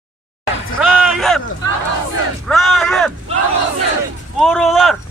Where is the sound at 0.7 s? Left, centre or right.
Centre.